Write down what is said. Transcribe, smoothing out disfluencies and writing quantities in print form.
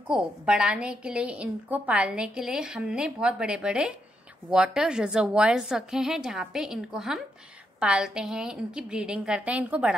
को बढ़ाने के लिए, इनको पालने के लिए हमने बहुत बड़े बड़े वाटर रिजर्वायर्स रखे हैं जहाँ पे इनको हम पालते हैं, इनकी ब्रीडिंग करते हैं, इनको बड़ा।